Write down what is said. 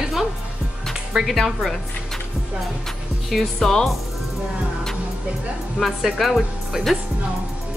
Mom? Break it down for us. Salt. She used salt. Yeah, maseca. Maseca, with wait, this? No.